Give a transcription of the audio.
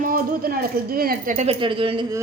దూతున్నాడు అసలు. దువ్వెన ఎట్ట పెట్టాడు చూడండి.